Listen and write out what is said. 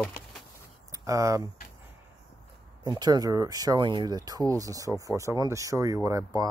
In terms of showing you the tools and so forth, so I wanted to show you what I bought.